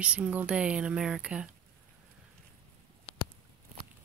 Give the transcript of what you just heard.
Single day in America.